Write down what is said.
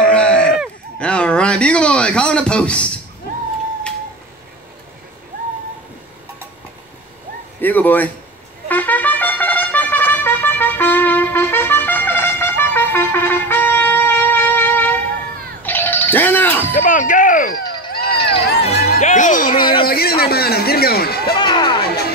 All right. All right, Bugle Boy, calling a post. Bugle Boy. Down there. Come on, go! Go! Come on, Roy, get in there behind him. Get him going. Come on!